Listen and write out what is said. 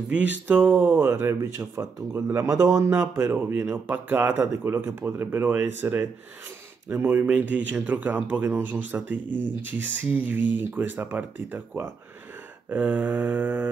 Visto, Rebic ha fatto un gol della Madonna, però viene opaccata di quello che potrebbero essere i movimenti di centrocampo che non sono stati incisivi in questa partita qua.